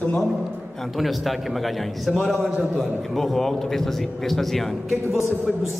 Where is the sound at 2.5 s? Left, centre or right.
Centre.